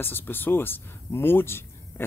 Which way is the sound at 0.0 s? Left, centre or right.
Left.